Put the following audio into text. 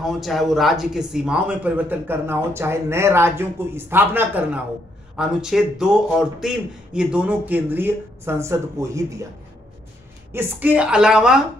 हो, चाहे वो राज्य के सीमाओं में परिवर्तन करना हो, चाहे नए राज्यों को स्थापना करना हो, अनुच्छेद 2 और 3 ये दोनों केंद्रीय संसद को ही दिया गया। इसके अलावा